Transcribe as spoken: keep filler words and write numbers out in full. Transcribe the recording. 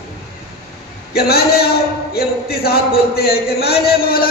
कि मैंने, ये मुफ्ती साहब बोलते हैं कि मैंने मौलाना।